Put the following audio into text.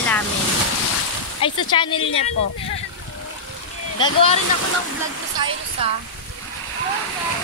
Namin. Ay, sa channel niya po. Gagawa rin ako ng vlog ko, Cyrus, ah.